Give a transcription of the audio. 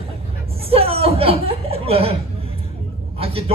Zo. Ja, cool hè? Had je